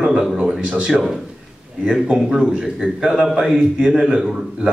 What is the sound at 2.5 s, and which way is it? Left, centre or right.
A man's voice, centre.